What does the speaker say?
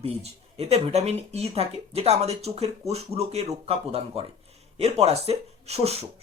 বীজ, এতে vitamin E থাকে, যেটা আমাদের চোখের কোষগুলোকে রক্ষা প্রদান করে। এরপর আসছে শস্য।